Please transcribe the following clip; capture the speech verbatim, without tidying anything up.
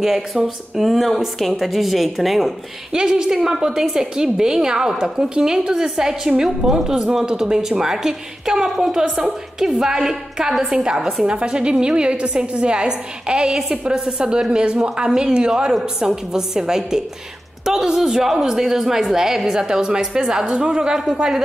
Exynos não esquenta de jeito nenhum. E a gente tem uma potência aqui bem alta, com quinhentos e sete mil pontos no AnTuTu Benchmark, que é uma pontuação que vale cada centavo. Assim, na faixa de mil e oitocentos reais é esse processador mesmo a melhor opção que você vai ter. Todos os jogos, desde os mais leves até os mais pesados, vão jogar com qualidade